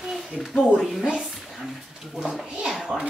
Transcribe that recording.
Det är borgmästaren. Och de här har ni.